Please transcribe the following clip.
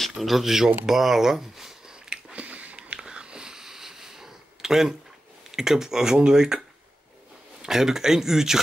Dat is wel balen. En ik heb van de week heb ik één uurtje.